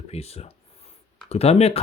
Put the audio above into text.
Face. 그 다음에.